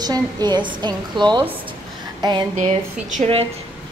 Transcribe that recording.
Is enclosed and the featured.